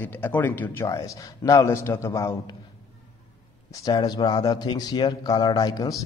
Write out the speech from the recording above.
It according to your choice. Now let's talk about status bar, other things here, colored icons.